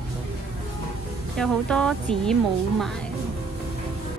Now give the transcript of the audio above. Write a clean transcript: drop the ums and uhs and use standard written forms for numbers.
有好多紙帽賣。